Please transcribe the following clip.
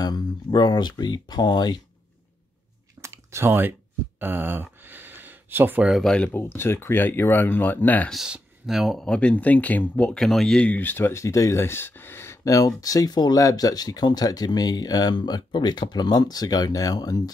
Raspberry Pi type software available to create your own like NAS. Now, I've been thinking, what can I use to actually do this? Now, C4 Labs actually contacted me probably a couple of months ago now and